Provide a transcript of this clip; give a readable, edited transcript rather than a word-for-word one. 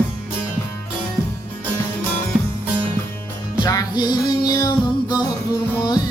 Cahilin yanında durmayı.